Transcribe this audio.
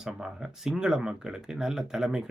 சிங்கள மக்களுக்கு நல்ல தலைமை.